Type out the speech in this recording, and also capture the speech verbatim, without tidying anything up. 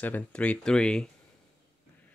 Seven three three.